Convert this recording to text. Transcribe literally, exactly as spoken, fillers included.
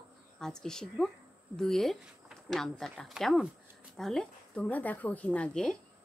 আজকে শিখব দুইয়ের নামতাটা, কেমন? তাহলে তোমরা দেখো এখানে আগে।